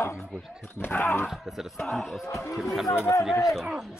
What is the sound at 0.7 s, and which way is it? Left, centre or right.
Speech, left.